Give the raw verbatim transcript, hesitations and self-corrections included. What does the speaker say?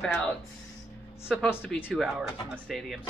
About supposed to be two hours from the stadium.